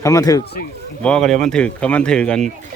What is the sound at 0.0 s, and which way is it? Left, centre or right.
Speech, centre.